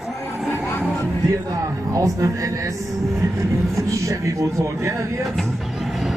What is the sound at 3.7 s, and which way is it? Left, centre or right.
A man's voice, right.